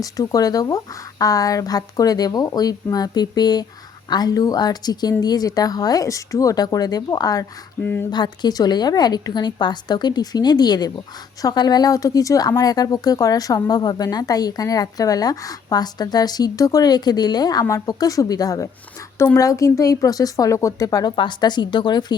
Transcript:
Stew করে দেবো আর ভাত করে দেবো। ওই পেঁপে, আলু আর চিকেন দিয়ে যেটা হয় স্টু, ওটা করে দেবো। আর ভাত খেয়ে চলে যাবে। আর একটুখানি পাস্তা ওকে টিফিনে দিয়ে দেবো। সকালবেলা অত কিছু আমার একার পক্ষে করা সম্ভব হবে না, তাই এখানে রাত্রেবেলা পাস্তাটা সিদ্ধ করে রেখে দিলে আমার পক্ষে সুবিধা হবে। তোমরাও কিন্তু এই প্রসেস ফলো করতে পারো, পাস্তা সিদ্ধ করে।